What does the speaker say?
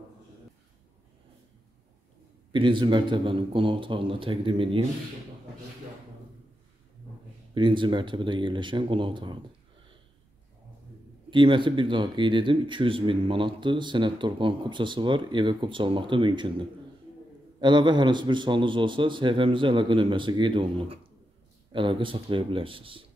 Birinci mərtəbənin qonaq otağını da təqdim edeyim. Birinci mərtəbədə yerləşən qonaq otağıdır. Qiyməti bir daha qeyd edim, 200 min manatdır. Sənəd torpağın kupçası var, evə kupça almaq da mümkündür. Əlavə hər hansı bir sualınız olsa, səhifəmizdə əlaqə nömrəsi qeyd olunur. Əlaqə saxlaya bilərsiniz.